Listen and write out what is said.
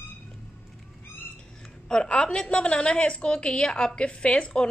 और आपने इतना बनाना है इसको कि ये आपके फेस और